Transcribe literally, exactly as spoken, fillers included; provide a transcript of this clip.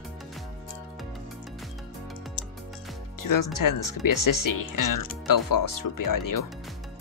twenty ten, this could be a city. Um, Belfast would be ideal.